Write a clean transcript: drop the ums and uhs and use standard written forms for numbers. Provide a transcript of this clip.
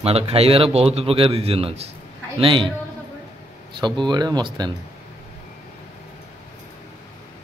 ମାଡ଼ ଖାଇବାର ବହୁତ ପ୍ରକାର ରିଜନ୍ ଅଛି ନାଇଁ, ସବୁବେଳେ ମସ୍ତାନି।